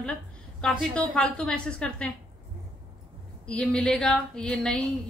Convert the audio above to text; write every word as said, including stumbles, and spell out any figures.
मतलब काफी तो फालतू मैसेज करते हैं, ये मिलेगा ये नहीं।